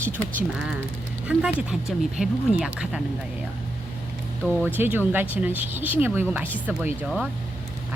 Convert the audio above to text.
좋지만 한 가지 단점이 배 부분이 약하다는 거예요. 또 제주 은갈치는 싱싱해 보이고 맛있어 보이죠.